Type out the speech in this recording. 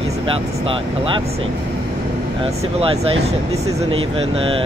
Is about to start collapsing. Civilization, this isn't even